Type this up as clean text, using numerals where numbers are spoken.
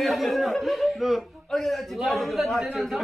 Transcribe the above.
ल।